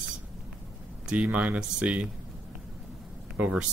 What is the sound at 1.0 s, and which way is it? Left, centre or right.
Speech, centre.